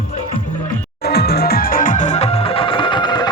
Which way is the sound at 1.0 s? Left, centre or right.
Left.